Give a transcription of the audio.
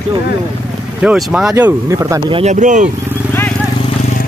Yo, semangat yo. Ini pertandingannya, bro.